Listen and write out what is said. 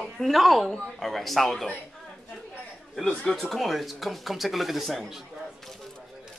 No. All right, sourdough. It looks good too. Come on, come take a look at the sandwich.